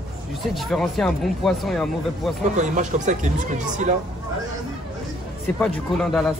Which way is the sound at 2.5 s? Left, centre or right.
Right.